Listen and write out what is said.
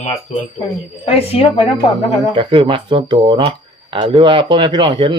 มักส่วนตัวนี่แหละ ไปสีลงไปน้ำปลอมเนาะค่ะเนาะ ก็คือมักส่วนตัวเนาะหรือว่าพ่อแม่พี่น้องเห็น